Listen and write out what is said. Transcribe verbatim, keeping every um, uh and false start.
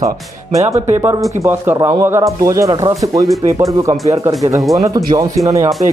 था। मैं यहाँ पे pay per view की बात कर रहा हूँ। अगर आप दो हज़ार अठारह से कोई भी pay per view compare करके देखोगे ना, तो जॉन सीना ने यहाँ पे।